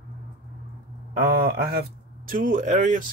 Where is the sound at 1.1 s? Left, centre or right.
Right.